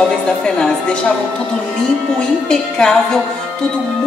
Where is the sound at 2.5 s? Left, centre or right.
Centre.